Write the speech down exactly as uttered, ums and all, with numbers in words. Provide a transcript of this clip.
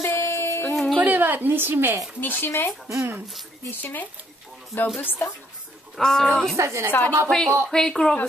これは煮しめ。煮しめ。うん。煮しめ。ロブスター。ロブスターじゃない、かまぼこ。 Fake lobster.